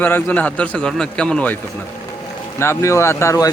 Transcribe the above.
আর একজনে হাত ধরছে, ঘটনা কেমন ওয়াইফ আপনার? না আপনি তার ওয়াইফ?